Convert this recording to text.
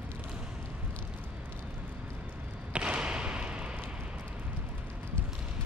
(no speech)